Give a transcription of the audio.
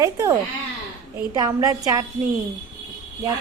তাই তো? এইটা আমরা চাটনি।